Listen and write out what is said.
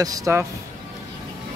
Stuff.